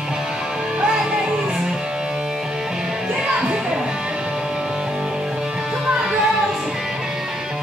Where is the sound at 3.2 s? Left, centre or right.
Centre.